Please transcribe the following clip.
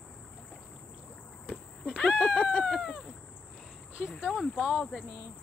She's throwing balls at me.